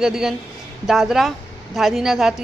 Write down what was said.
दिगन, Dadra धाधीना Dhati.